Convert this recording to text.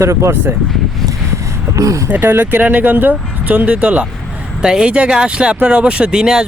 পড়ছে। এটা হলো কেরানীগঞ্জ চণ্ডীতলা। তাই এই জায়গায় আসলে আপনারা অবশ্য দিনে।